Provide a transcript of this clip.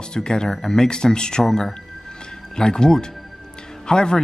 Together and makes them stronger, like wood. However,